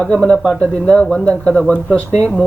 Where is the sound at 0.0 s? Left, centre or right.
Centre.